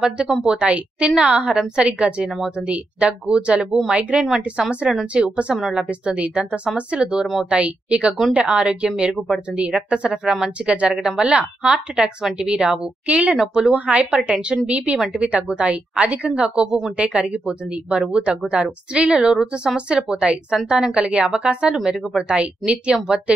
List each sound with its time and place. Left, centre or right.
0.0 s a woman's voice: centre
5.6 s speech: centre
5.9 s a woman's voice: right
9.1 s speech: centre
9.8 s a woman's voice: right
13.4 s speech: centre
13.7 s a woman's voice: right